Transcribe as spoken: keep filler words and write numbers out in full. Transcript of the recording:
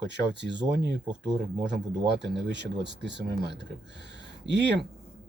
Хоча в цій зоні, повторю, можна будувати не вище двадцяти семи метрів. І